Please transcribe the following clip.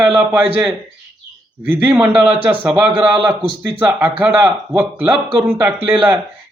पाहिजे. विधिमंडळाच्या सभागृहाला कुस्तीचा आखाडा व क्लब करून टाकलेला आहे.